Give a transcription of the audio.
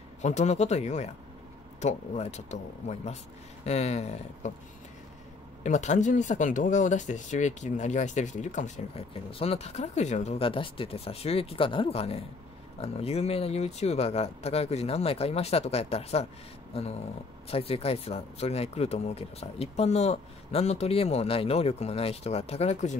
本当のこと言おうや。とはちょっと思います。で、まあ単純にさ、この動画を出して収益なりわいしてる人いるかもしれないけど、そんな宝くじの動画出しててさ、収益がなるかね。有名な YouTuber が宝くじ何枚買いましたとかやったらさ、再生回数はそれなり来ると思うけどさ、一般の何の取り柄もない、能力もない人が宝くじ